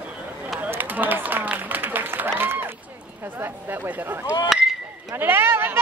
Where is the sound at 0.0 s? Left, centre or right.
Centre.